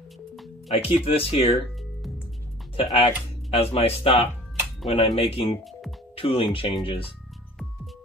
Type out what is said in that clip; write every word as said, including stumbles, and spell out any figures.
I keep this here to act as my stop when I'm making tooling changes.